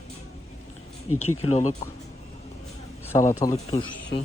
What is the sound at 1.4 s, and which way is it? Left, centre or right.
Speech, left.